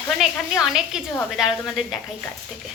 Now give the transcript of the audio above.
এখন এখান দিয়ে অনেক কিছু হবে, দাঁড়াও তোমাদের দেখাই কাছ থেকে।